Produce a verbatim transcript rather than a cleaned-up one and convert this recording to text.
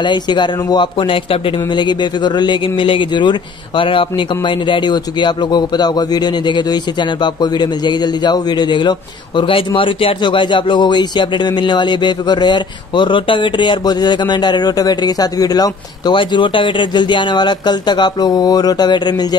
है, इसी कारण वो आपको नेक्स्ट अपडेट में मिलेगी, बेफिक्र रहो, लेकिन मिलेगी जरूर। और अपनी कंबाइन रेडी हो चुकी है, आप लोगों को पता होगा, वीडियो नहीं देखे तो इसी चैनल पर आपको वीडियो मिल जाएगी, जल्दी जाओ वीडियो देख लो। और गाइज मारुति आठ सौ गाइज आप लोगों को इसी अपडेट में मिलने वाली है, बेफिक्र रहो यार। और रोटावेटर यार बहुत ज्यादा कमेंट आ रहे हैं रोटावेटर के साथ वीडियो लाओ, तो गाइज रोटावेटर जल्दी आने वाला, कल तक आप लोगों को रोटावेटर मिल जाए।